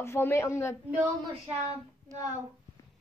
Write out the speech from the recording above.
Vomit on the... No, Musham, no.